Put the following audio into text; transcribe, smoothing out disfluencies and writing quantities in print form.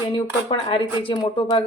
એની ઉપર પણ આ રીતે જે મોટો ભાગ.